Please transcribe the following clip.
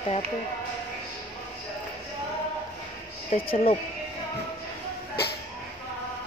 Teh tuh teh celup.